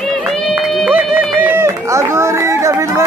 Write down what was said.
Aguri ka.